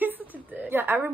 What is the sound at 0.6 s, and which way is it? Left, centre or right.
Speech, right.